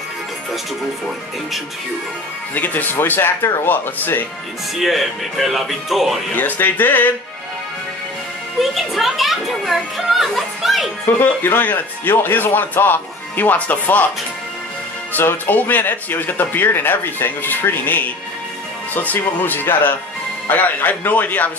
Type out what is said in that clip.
At the festival for an ancient hero. Did they get this voice actor or what? Let's see. Insieme per la vittoria. Yes, they did. We can talk afterward. Come on, let's fight. You know, he doesn't want to talk. He wants to fuck. So it's old man Ezio. He's got the beard and everything, which is pretty neat. So let's see what moves he's got. I have no idea.